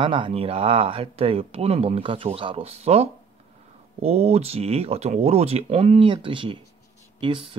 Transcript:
아니라 할 때 뿐은 뭡니까? 조사로서 오직, 어떤 오로지 only의 뜻이 is.